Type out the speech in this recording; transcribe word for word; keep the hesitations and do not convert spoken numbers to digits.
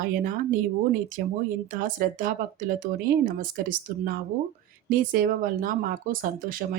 నాయనా, నీవు నిత్యము ఇంత శ్రద్ధాభక్తులతోని నమస్కరిస్తున్నావు. నీ సేవ వలన మాకు సంతోషమై.